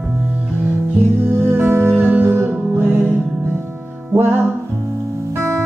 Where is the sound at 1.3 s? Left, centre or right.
Right.